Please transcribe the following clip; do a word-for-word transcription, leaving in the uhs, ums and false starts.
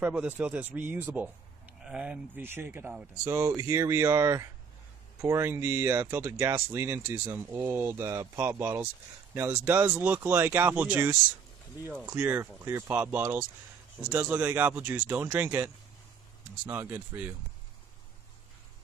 Part about this filter is reusable. And we shake it out. So here we are pouring the uh, filtered gasoline into some old uh, pop bottles. Now this does look like apple Clear. juice. Clear, Clear, clear, clear pop bottles. This does look like apple juice. Don't drink it. It's not good for you.